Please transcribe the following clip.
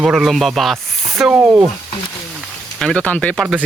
বড় লম্বা বাস। আমি তো টানতেই পারতেছি।